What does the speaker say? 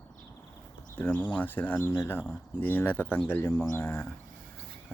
Tignan mo mga sila ano nila, oh. Hindi nila tatanggal yung mga.